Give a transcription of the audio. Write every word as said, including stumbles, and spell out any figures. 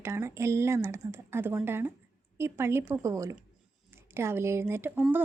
ാണ് എല്ലാം നടന്നത്. അതുകൊണ്ടാണ് ഈ പള്ളിപ്പോക്ക് പോലും. രാവിലെ എഴുന്നേറ്റ് ഒമ്പത്.